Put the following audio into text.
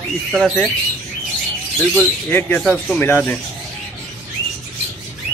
इस तरह से बिल्कुल एक जैसा उसको मिला दें।